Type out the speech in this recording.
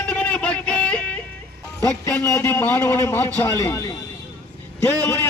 ఎందుకు నీ భక్తి? భక్తి అన్నది మానవుని మార్చాలి. దేవుని.